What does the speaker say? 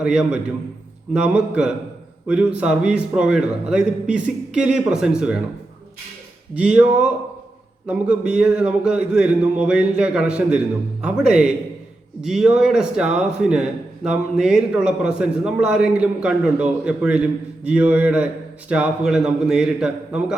അറിയാൻ പറ്റും, നമുക്ക് ഒരു സർവീസ് പ്രൊവൈഡർ, അതായത് ഫിസിക്കലി പ്രസൻസ് വേണം. ജിയോ നമുക്ക് ഇത് തരുന്നു, മൊബൈലിന്റെ കണക്ഷൻ തരുന്നു. അവിടെ ജിയോയുടെ സ്റ്റാഫിന് നേരിട്ടുള്ള പ്രസൻസ് നമ്മൾ ആരെങ്കിലും കണ്ടുണ്ടോ എപ്പോഴേലും? ജിയോയുടെ സ്റ്റാഫുകളെ നമുക്ക് നേരിട്ട് നമുക്ക്